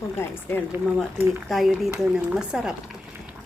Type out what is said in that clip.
Guys, dahil gumawa tayo dito ng masarap.